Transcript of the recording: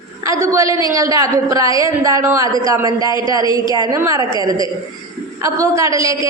അതുപോലെ നിങ്ങളുടെ അഭിപ്രായം എന്താണോ അത് കമൻറ്റായിട്ട് അറിയിക്കാനും മറക്കരുത്. അപ്പോൾ കടലയൊക്കെ